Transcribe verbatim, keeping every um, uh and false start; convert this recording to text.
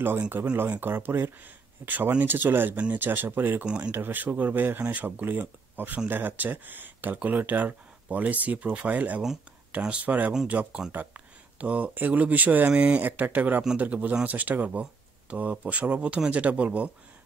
Log in করবেন। Log in করার পরে সবার নিচে চলে আসবেন। নিচে আসার পর এরকম ইন্টারফেস শো করবে। এখানে সবগুলি অপশন দেখাচ্ছে, calculator, policy, profile এবং ট্রান্সফার এবং জব কন্ট্যাক্ট। তো এগুলো বিষয়ে আমি একটা একটা করে আপনাদেরকে বোঝানোর চেষ্টা করব। তো সর্বপ্রথমে যেটা বলবো,